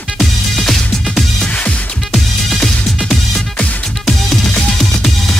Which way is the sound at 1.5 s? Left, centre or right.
Left.